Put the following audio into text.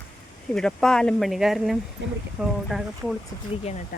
ഇവിടെ പാലം പണി കാരണം റോഡാകെ പൊളിച്ചിട്ടിരിക്കുകയാണ് കേട്ടോ.